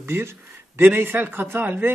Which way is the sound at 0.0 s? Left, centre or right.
Right.